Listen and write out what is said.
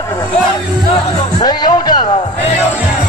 လိန်ရုံးတန်ပါ။